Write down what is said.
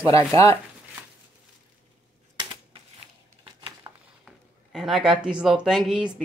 What I got. And I got these little thingies.